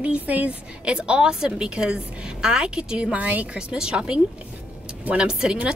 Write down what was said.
These days, it's awesome because I could do my Christmas shopping when I'm sitting in a